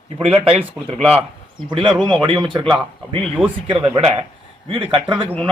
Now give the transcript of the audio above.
இப்படிலாம் டைல்ஸ் கொடுத்துருக்கலாம், இப்படிலாம் ரூமை வடிவமைச்சிருக்கலாம் அப்படின்னு யோசிக்கிறத விட வீடு கட்டுறதுக்கு முன்னாடி.